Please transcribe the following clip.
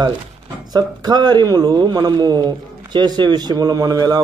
సత్కార్యములు మనము చేసే విషయంలో మనం ఎలా